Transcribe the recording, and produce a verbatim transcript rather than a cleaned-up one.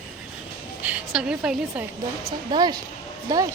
सगळी पहिलीच आहे. दर्श, दर्श, दर्श.